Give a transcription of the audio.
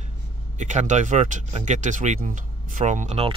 It can divert and get this reading from an